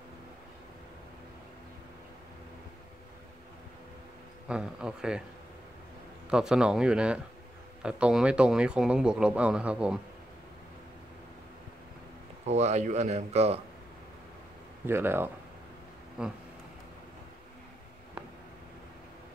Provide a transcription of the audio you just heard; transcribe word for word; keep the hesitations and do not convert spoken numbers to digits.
อ่าโอเค ตอบสนองอยู่นะฮะแต่ตรงไม่ตรงนี้คงต้องบวกลบเอานะครับผม เพราะว่าอายุอานามก็ เยอะแล้ว อืม